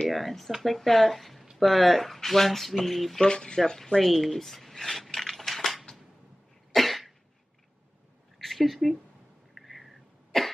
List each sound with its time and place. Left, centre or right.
0.1 s speech: centre
3.3 s speech: left
4.0 s a sound: centre
6.7 s cough: centre
8.4 s speech: centre
9.5 s a sound: centre
10.3 s cough: centre